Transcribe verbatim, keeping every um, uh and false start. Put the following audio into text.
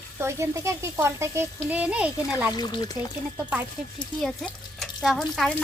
তো ওইখান থেকে আর কি কলটাকে খুলে এনে এইখানে লাগিয়ে দিয়েছে। এইখানে তো পাইপ টাইপ ঠিকই আছে। তো এখন কারেন্ট।